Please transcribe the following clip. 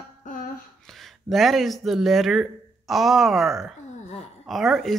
That is the letter R. R is